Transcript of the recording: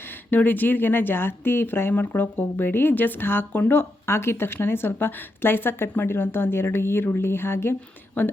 ನೋಡಿ, ಜೀರಿಗೆನ ಜಾಸ್ತಿ ಫ್ರೈ ಮಾಡ್ಕೊಳಕ್ಕೆ ಹೋಗಬೇಡಿ. ಜಸ್ಟ್ ಹಾಕ್ಕೊಂಡು ಹಾಕಿದ ತಕ್ಷಣವೇ ಸ್ವಲ್ಪ ಸ್ಲೈಸಾಗಿ ಕಟ್ ಮಾಡಿರುವಂಥ ಒಂದು 2 ಈರುಳ್ಳಿ, ಹಾಗೆ ಒಂದು